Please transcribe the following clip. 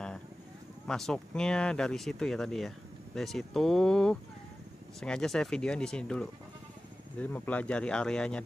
Masuknya dari situ ya tadi ya. Dari situ sengaja saya videoin di sini dulu. Jadi mempelajari areanya.